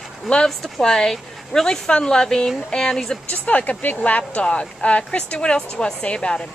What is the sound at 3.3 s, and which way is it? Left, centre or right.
A woman's voice, left.